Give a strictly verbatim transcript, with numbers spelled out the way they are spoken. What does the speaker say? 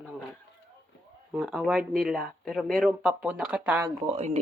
Mga, mga award nila. Pero meron pa po nakatago. Hindi.